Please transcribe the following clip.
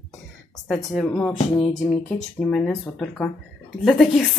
Кстати, мы вообще не едим ни кетчуп, ни майонез, вот только для таких.